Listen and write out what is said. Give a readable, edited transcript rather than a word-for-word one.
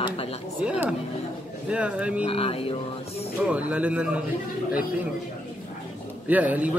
Papalaki sa kanya. Yeah, I mean, Maayos. Oh, lalo na nung, I think, yeah, Ellie.